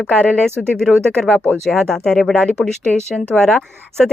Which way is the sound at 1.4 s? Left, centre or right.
Left.